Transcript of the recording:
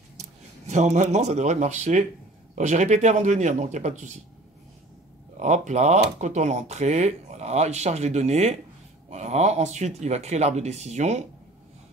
Normalement, ça devrait marcher. J'ai répété avant de venir, donc il n'y a pas de souci. Hop là, coton l'entrée, voilà, il charge les données. Voilà. Ensuite, il va créer l'arbre de décision.